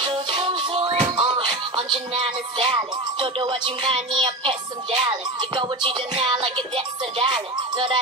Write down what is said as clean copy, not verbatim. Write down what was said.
언제나 는 silent. 도도하지만 네 앞에선 darling. 뜨거워지잖아 like a desert island. 널.